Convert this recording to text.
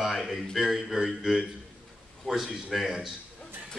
By a very, very good Horsey's Nads.